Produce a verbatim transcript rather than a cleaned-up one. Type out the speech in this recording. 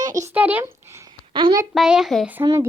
isterim. Ahmet Bayakı sana.